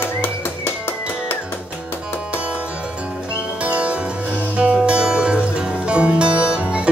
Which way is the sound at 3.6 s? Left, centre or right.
Right.